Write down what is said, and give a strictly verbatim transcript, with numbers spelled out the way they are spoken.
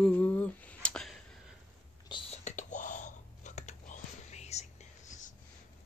Just look at the wall. Look at the wall of amazingness.